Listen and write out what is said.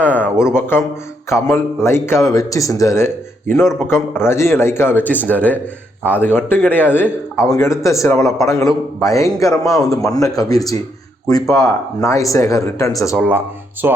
ஒரு பக்கம் கமல் லைக்காவை வச்சு செஞ்சார், இன்னொரு பக்கம் ரஜினி லைக்காவை வச்சு செஞ்சார். அது மட்டும் கிடையாது, அவங்க எடுத்த சில பல படங்களும் பயங்கரமாக வந்து மண்ணை கவிர்ச்சி. குறிப்பாக நாய்சேகர் ரிட்டர்ன்ஸை சொல்லலாம். ஸோ.